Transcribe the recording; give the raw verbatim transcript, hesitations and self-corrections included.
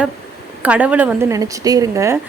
கடவுளை வந்து நினச்சிட்டே இருங்க.